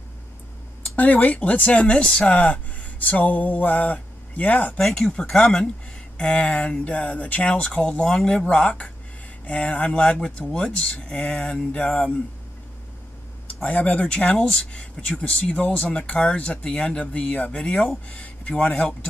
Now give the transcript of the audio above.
Anyway, let's end this. Yeah, thank you for coming. And the channel's called Long Live Rock. And I'm Lad with the Woods. And I have other channels, but you can see those on the cards at the end of the video. If you want to help